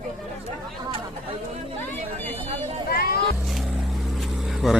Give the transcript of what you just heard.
பாருங்க.